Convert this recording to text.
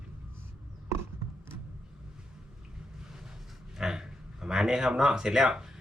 ประมาณนี้ครับเนาะเสร็จแล้ว